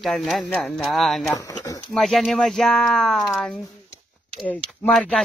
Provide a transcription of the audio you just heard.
Na, na, na, na. Majan, majan. Marga.